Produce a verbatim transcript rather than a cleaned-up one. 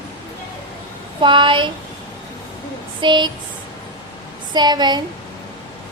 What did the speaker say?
Five, six, seven.